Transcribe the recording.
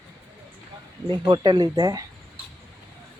ಇಲ್ಲಿ ಹೋಟೆಲ್ ಇದೆ.